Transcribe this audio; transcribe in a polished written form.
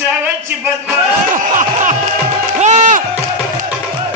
چې بدمعاش.